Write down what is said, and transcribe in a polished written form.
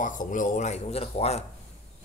Khổng lồ này cũng rất là khó rồi.